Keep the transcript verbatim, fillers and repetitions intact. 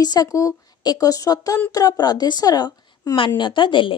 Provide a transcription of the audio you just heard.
ଓଡ଼ିଶାକୁ ଏକ ସ୍ୱତନ୍ତ୍ର ପ୍ରଦେଶର ମାନ୍ୟତା ଦେଲେ।